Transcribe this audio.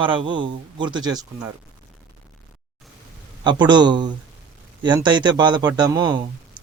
రామారావు గుర్తు చేసుకున్నారు. అప్పుడు ఎంతైతే బాధపడ్డామో.